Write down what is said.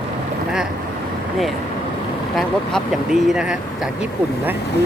นะฮะ นี่ นะรถพับอย่างดีนะฮะจากญี่ปุ่นนะมือ